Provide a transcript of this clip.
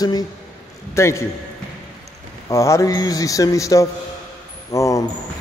To me? Thank you. How do you usually send me stuff?